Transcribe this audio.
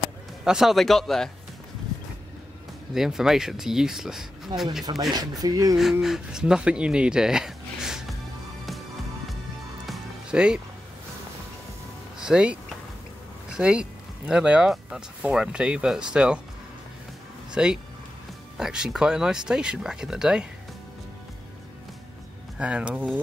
That's how they got there. The information's useless. No information for you. There's nothing you need here. See? See? See? There they are. That's a 4MT, but still. See? Actually quite a nice station back in the day. And